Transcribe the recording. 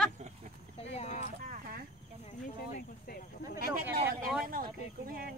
ใช้ยา ค่ะ อันนี้ใช้แมงโคเซบ แอนแทรคโนดแอนแทรคโนดคือกุ้งแห้ง